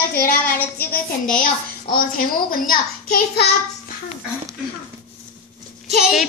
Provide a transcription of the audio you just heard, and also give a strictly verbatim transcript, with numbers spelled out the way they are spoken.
드라마를 찍을 텐데요. 어, 제목은요, K-팝 K.